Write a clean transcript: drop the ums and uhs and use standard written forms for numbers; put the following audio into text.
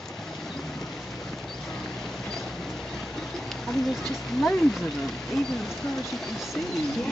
I mean, there's just loads of them, even as far as you can see.